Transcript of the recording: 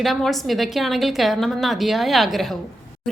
മോൾ സ്മിതയ്ക്കാണെങ്കിൽ കയറണമെന്ന അതിയായ ആഗ്രഹവും.